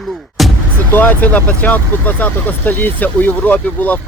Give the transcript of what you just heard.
Ситуація на початку ХХ століття у Європі була.